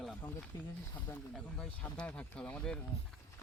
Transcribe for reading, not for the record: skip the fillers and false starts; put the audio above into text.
সংকেত পেয়ে গেছি, সাবধান কিন্তু। এখন ভাই সাবধানে থাকতে হবে আমাদের।